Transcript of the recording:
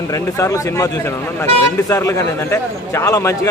రెండు సార్లు సినిమా చూశాను అన్న. నాకు రెండు సార్లు కానీ ఏంటంటే చాలా మంచిగా.